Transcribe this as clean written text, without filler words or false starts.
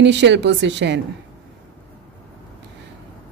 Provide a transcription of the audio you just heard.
Initial position.